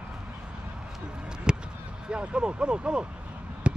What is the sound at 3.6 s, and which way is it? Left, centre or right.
Fireworks, right.